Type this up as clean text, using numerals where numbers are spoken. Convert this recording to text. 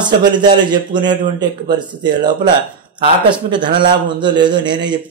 ఫలితాలు చెప్పుకునేటువంటి పరిస్థితి లోపల ఆకస్మిక ధనలాభం ఉందో లేదో నేనే చెప్తాను.